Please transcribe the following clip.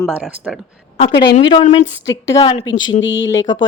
బాగా రాస్తాడు. అక్కడ ఎన్విరాన్మెంట్ స్ట్రిక్ట్గా అనిపించింది, లేకపోతే.